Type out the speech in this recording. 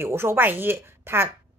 比如说，万一他。